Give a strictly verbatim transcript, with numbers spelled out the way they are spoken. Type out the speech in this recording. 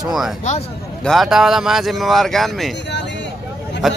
है घाटा वाला मैं जिम्मेवार कान में।